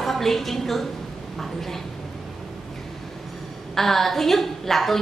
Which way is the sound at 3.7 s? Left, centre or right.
Centre.